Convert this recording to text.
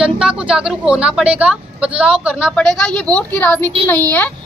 जनता को जागरूक होना पड़ेगा, बदलाव करना पड़ेगा। ये वोट की राजनीति नहीं है।